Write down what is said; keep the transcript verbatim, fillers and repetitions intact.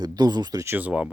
До зустрічі з вами.